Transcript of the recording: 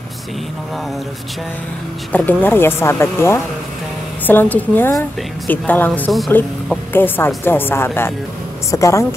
Terdengar ya sahabat ya. Selanjutnya kita langsung klik OK saja sahabat. Sekarang